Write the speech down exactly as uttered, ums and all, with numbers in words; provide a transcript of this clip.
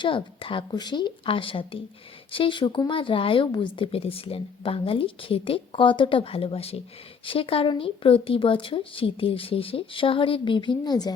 সব থাকো সেই আশাতেই। সেই সুকুমার রায়ও বুঝতে পেরেছিলেন বাঙালি খেতে কতটা ভালোবাসে। সে কারণেই প্রতি বছর শীতের শেষে শহরের বিভিন্ন জায়গায়।